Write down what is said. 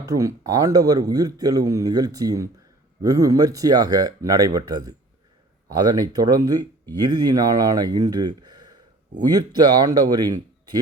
மற்றும் ஆண்டவர் உயிர்த்தெழும் நிகழ்ச்சியும் வெகு விமர்சையாக நடைபெற்றது. அதனைத் தொடர்ந்து இறுதி நாளான இன்று உயிர்த்த ஆண்டவரின்.